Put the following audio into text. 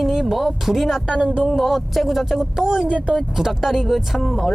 뭐 불이 났다는 둥 뭐 어째고 저째고 또 이제 또 구닥다리 그 참.